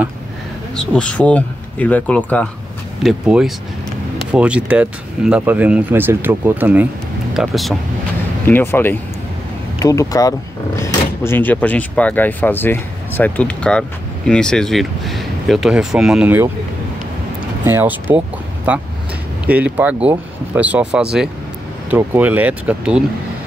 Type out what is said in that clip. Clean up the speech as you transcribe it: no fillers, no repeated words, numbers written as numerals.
Os forros ele vai colocar depois. Forro de teto não dá pra ver muito, mas ele trocou também, tá, pessoal? Que nem eu falei, tudo caro. Hoje em dia pra gente pagar e fazer, sai tudo caro. Que nem vocês viram, eu tô reformando o meu aos poucos, tá? Ele pagou o pessoal fazer, trocou elétrica, tudo.